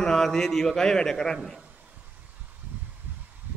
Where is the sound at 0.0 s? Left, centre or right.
Centre.